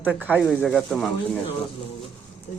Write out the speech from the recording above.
খাই ওই জায়গাতে মাংস নিয়ে আসো।